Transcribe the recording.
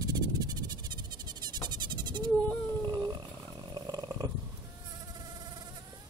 Whoa.